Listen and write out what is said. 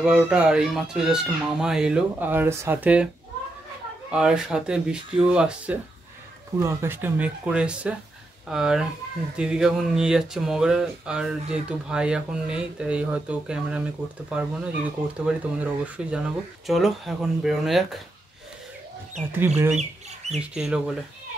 12টা, আর এইমাত্র জাস্ট মামা এলো, আর সাথে বৃষ্টিও আসছে, পুরো আকাশটা মেঘ করে এসছে। আর দিদিকে এখন নিয়ে যাচ্ছে মগরা, আর যেহেতু ভাই এখন নেই তাই হয়তো ক্যামেরা আমি করতে পারবো না, যদি করতে পারি তোমাদের অবশ্যই জানাবো। চলো এখন বেরোনো যাক, তাড়াতাড়ি বেরোই, বৃষ্টি এলো বলে।